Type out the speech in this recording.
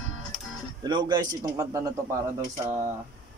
Hello guys, itong kanta na to para daw sa